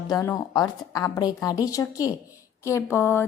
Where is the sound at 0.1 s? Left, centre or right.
Centre.